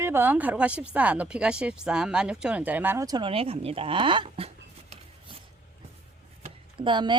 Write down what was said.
1번 가로가 14, 높이가 13, 16,000원짜리 15,000원에 갑니다. 그 다음에.